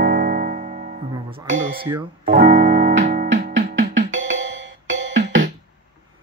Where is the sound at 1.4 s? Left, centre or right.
Right.